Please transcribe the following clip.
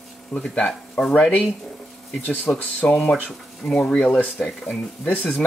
Look at that. Already, it just looks so much more realistic. And this is